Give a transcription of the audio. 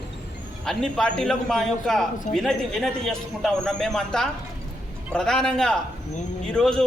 అన్ని పార్టీలకు మా యొక్క వినతి చేసుకుంటా ఉన్నాం. మేమంతా ప్రధానంగా ఈరోజు.